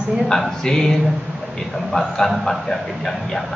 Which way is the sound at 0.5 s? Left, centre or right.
Centre.